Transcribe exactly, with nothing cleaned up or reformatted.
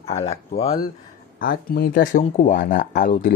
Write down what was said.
A la actual administración cubana al utilizar.